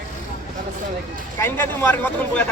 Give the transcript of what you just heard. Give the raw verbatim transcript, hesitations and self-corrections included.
কাইন্দা দিমু আর কতক্ষণ বইয়া।